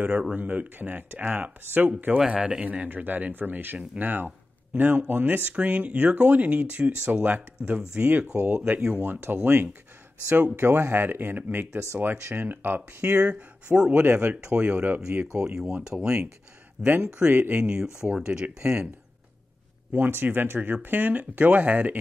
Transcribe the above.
Remote Connect app. So go ahead and enter that information now. Now on this screen, you're going to need to select the vehicle that you want to link. So go ahead and make the selection up here for whatever Toyota vehicle you want to link. Then create a new 4-digit PIN. Once you've entered your PIN, go ahead